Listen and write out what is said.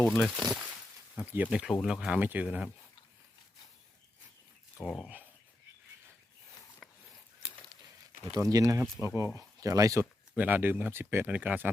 ลนเลย ครับเหยียบในโคลนแล้วก็หาไม่เจอนะครับ ก็ เดี๋ยวตอนเย็นนะครับ เราก็จะไลฟ์สดเวลาเดิมนะครับ 18นาฬิกา